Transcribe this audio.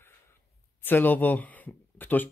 Celowo ktoś